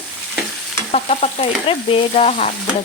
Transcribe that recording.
ಪಕ್ಕ ಪಕ್ಕ ಇಟ್ಟರೆ ಬೇಗ ಹಾಕ್ಬಿಡುತ್ತೆ.